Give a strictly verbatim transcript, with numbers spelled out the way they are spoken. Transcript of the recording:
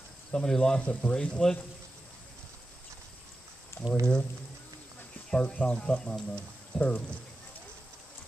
Somebody lost a bracelet over here. Bart found something on the turf.